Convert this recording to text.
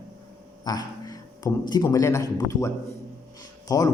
อ่ะผมที่ผมไม่เล่นนะหลวงปู่ทวด เพราะหลวง